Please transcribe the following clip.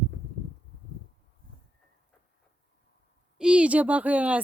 İyice bakıyorsun.